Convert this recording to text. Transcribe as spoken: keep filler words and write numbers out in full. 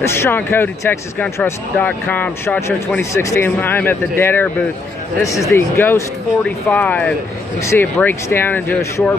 This is Sean Cody, Texas Gun Trust dot com, SHOT Show twenty sixteen. I'm at the Dead Air booth. This is the Ghost forty-five. You see it breaks down into a short